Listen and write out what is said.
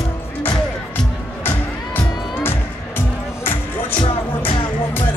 One try, one pound, one letter.